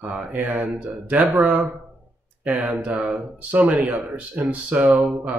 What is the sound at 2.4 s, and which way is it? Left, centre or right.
Speech, right.